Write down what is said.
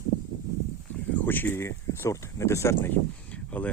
Хоч і сорт не десертний, але